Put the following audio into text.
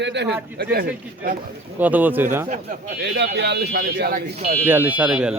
কত বলছে এটা? এটা 42, 42.5। 42, 42.5।